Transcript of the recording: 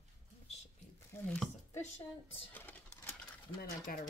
That should be plenty sufficient. And then I've got a